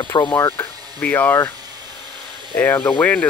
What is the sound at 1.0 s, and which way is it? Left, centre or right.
Speech, left.